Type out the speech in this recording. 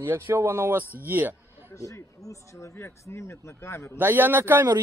Якщо воно у вас є. Покажи, пусть человек снимет на камеру. Да я на камеру.